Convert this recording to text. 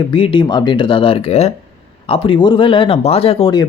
B team அப்படின்றதா தான் இருக்குது. அப்படி ஒருவேளை நம்ம பாஜகவுடைய